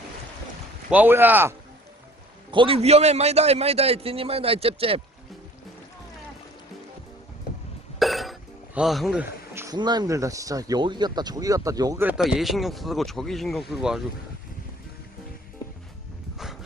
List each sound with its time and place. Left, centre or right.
0.9 s speech: centre
2.5 s a man's voice: right
7.9 s speech: centre